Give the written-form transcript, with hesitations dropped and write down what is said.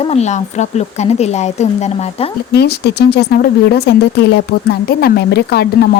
మన long frock look అనేది ఇలా అయితే ఉందన్నమాట. నేను స్టిచ్చింగ్ చేసినప్పుడు వీడియోస్ ఎందుకు తీయలేకపోతున్నా అంటే నా మెమరీ కార్డు నా